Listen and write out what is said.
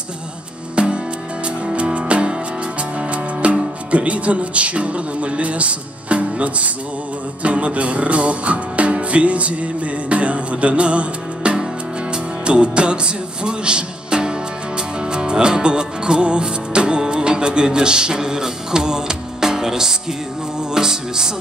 Горит над черным лесом, над золотом дорог. Веди меня одна туда, где выше облаков, туда, где широко раскинулась весна.